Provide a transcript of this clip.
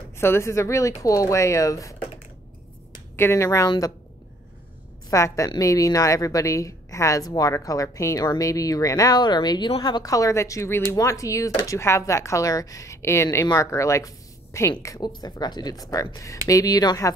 So this is a really cool way of getting around the fact that maybe not everybody has watercolor paint, or maybe you ran out, or maybe you don't have a color that you really want to use, but you have that color in a marker, like pink. Oops, I forgot to do this part. Maybe you don't have